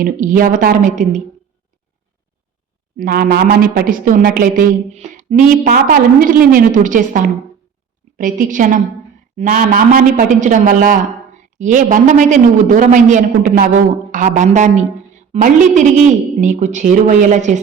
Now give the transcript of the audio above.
నేను ఈ అవతారం ఎత్తింది. నా నామాన్ని పఠిస్తూ ఉన్నట్లయితే నీ పాపాలన్నిటినీ నేను తుడిచేస్తాను. ప్రతి క్షణం నా నామాన్ని పఠించడం వల్ల ఏ బంధమైతే నువ్వు దూరమైంది అనుకుంటున్నావో ఆ బంధాన్ని మళ్ళీ తిరిగి నీకు చేరువయ్యేలా చేస్తాను.